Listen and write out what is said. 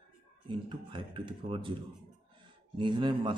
Into 5 to the power 0। নিধনের।